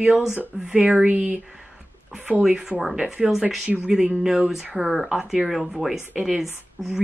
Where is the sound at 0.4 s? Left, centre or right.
Right.